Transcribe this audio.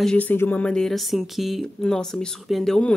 Agissem de uma maneira assim que, nossa, me surpreendeu muito.